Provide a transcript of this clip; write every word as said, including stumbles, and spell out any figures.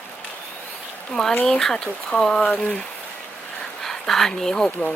Morning ค่ะทุกคน ตอนนี้หกโมง